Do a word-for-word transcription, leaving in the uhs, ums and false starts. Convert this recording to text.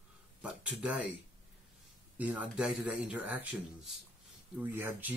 But today, in our day-to-day interactions, we have G.